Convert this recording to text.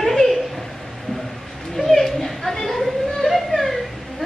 Dali! Dali! Ate, lahat na.